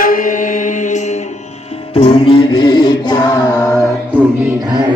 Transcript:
তুমি বিদ্যা, তুমি।